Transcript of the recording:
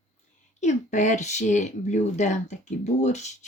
І в перші блюда, такі борщ.